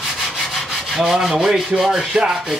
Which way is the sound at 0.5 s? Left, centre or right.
Centre.